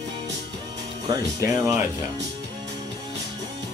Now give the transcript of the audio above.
Cry your damn eyes out.